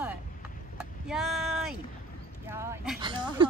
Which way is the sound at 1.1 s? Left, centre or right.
Centre.